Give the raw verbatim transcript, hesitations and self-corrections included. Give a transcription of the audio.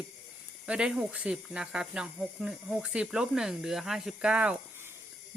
เออได้หกสิบนะคะพี่น้องหกหกสิบลบหนึ่งเหลือห้าสิบเก้า